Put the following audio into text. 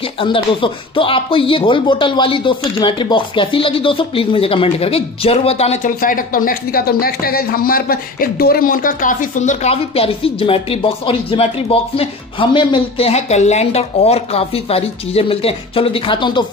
के अंदर दोस्तों। तो आपको ये गोल बोतल वाली दोस्तों ज्योमेट्री बॉक्स कैसी लगी दोस्तों, प्लीज मुझे कमेंट करके जरूर बताना। चलो साइड रखता हूँ, नेक्स्ट दिखाता हूँ। नेक्स्ट है गाइस हमारे पास एक डोरेमोन का काफी सुंदर काफी प्यारी सी ज्योमेट्री बॉक्स, और इस ज्योमेट्री बॉक्स में हमें मिलते हैं कैलेंडर और काफी सारी चीजें मिलते हैं। चलो दिखाता हूँ। तो